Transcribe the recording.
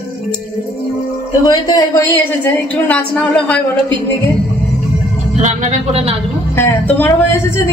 তো হয়েই এসেছে, একটু নাচ না হলে হয় বলো পিকনিকে? রান্নাটা করে নাচবো। হ্যাঁ, তোমারও হয়ে এসেছে।